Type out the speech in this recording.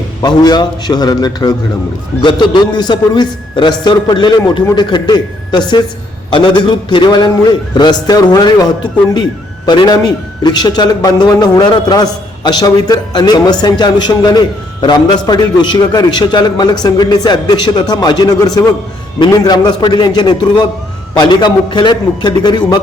पाहूया शहरातल्या ठळक घडामोडी. गत 2 दिवसापूर्वीच रस्त्यावर पडलेले मोठे मोठे खड्डे तसेच अनधिकृत फेरीवाल्यांमुळे रस्त्यावर होणारी वाहतूक कोंडी, परिणामी रिक्षाचालक बांधवांना होणारा त्रास अशा व इतर अनेक समस्यांच्या अनुषंगाने रामदास पाटील जोशी काका रिक्षाचालक मालक संघटनेचे अध्यक्ष तथा माजी नगरसेवक मिलिंद रामदास पाटील यांच्या नेतृत्वात पालिका मुख्यालयात मुख्याधिकारी उमा.